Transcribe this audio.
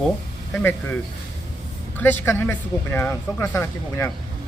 헬멧 그 클래식한 헬멧 쓰고 그냥 선글라스 하나 끼고 그냥.